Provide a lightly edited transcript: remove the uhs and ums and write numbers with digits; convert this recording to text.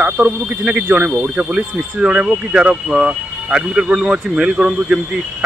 ତା ତରଫରୁ କିଛି ନା କିଛି ଜଣେଇବ। ଓଡ଼ିଶା ପୋଲିସ ନିଶ୍ଚିତ ଜଣେଇବ କି ଯାହାର admit card problem ଅଛି, ମେଲ୍ କରନ୍ତୁ ଯେମିତି।